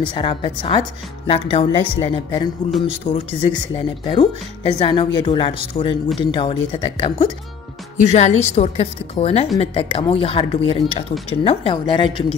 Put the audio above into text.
በምሰራበት ሰዓት lockdown ላይ ስለነበርን፣ ሁሉም store ኦች ዝግ ስለነበሩ ለዛ ነው የ dollar store ን wooden dowel የተጠቀምኩት። Usually store ክፍት ከሆነ የምጠቀመው የ hardware እንጨቶችን ነው። ያው ለረጅም